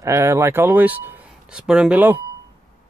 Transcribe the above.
Like always, just put them below.